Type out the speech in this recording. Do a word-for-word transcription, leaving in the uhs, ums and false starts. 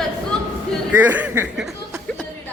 കേറി.